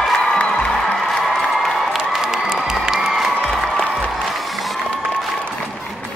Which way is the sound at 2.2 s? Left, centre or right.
Centre.